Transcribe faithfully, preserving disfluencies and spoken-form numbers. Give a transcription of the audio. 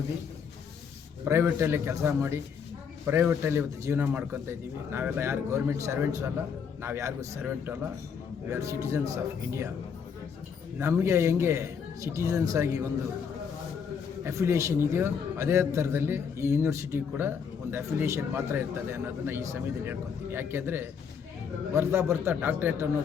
ಪ್ರೈವೇಟಲ್ಲಿ ಕೆಲಸ ಮಾಡಿ ಪ್ರೈವೇಟಲ್ಲಿ ಇವತ್ತು ಜೀವನ ಮಾಡ್ಕೊತ ಇದ್ದೀವಿ. ನಾವೆಲ್ಲ ಯಾರು ಗೌರ್ಮೆಂಟ್ ಸರ್ವೆಂಟ್ಸ್ ಅಲ್ಲ, ನಾವು ಯಾರಿಗೂ ಸರ್ವೆಂಟ್ ಅಲ್ಲ. We are citizens of India. ನಮಗೆ ಹೆಂಗೆ ಸಿಟಿಸನ್ಸ್ ಆಗಿ ಒಂದು ಅಫಿಲಿಯೇಷನ್ ಇದೆಯೋ, ಅದೇ ಥರದಲ್ಲಿ ಈ ಯೂನಿವರ್ಸಿಟಿ ಕೂಡ ಒಂದು ಅಫಿಲಿಯೇಷನ್ ಮಾತ್ರ ಇರ್ತದೆ ಅನ್ನೋದನ್ನು ಈ ಸಮಯದಲ್ಲಿ ಹೇಳ್ಕೊತೀನಿ. ಯಾಕೆಂದರೆ ಬರ್ತಾ ಬರ್ತಾ ಡಾಕ್ಟ್ರೇಟ್ ಅನ್ನೋದು.